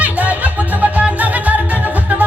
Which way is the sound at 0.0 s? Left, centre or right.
Right.